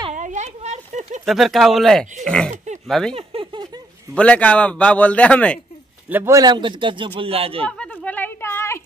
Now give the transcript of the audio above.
तो फिर क्या बोले भाभी? बोले का बा बोल दे हमें, ले बोले हम कुछ कुछ बोल जाए। तो बोला ही नहीं।